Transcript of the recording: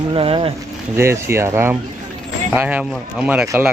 જય સિયા રામ. આ હે અમારા કલાકાર.